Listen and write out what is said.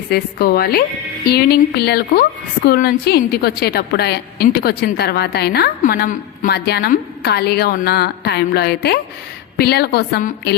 తీసేసుకోవాలి. ఈవినింగ్ పిల్లలకు స్కూల్ నుంచి ఇంటికి వచ్చిన తర్వాత అయినా మనం మధ్యాహ్నం ఖాళీగా ఉన్న టైంలో అయితే పిల్లల కోసం.